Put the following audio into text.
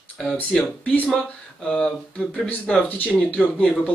Все письма. Приблизительно в течение 3 дней вы